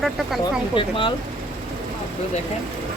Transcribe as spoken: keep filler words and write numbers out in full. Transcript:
অর্ডারটা কনফার্ম করবেন। মাল দেখেন।